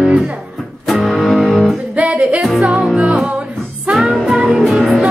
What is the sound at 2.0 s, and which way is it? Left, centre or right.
Music, right.